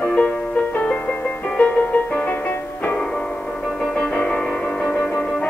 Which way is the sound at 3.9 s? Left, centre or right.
Centre.